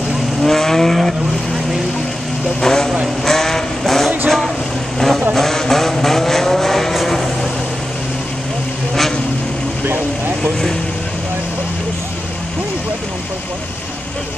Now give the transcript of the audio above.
Pussy.